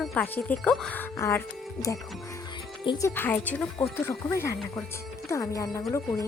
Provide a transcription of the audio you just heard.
পাশে থেকো। আর দেখো এই যে ভাইয়ের জন্য কত রকমের রান্না করেছে, কিন্তু আমি রান্নাগুলো করি।